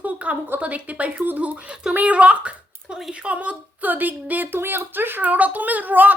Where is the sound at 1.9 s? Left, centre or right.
Right.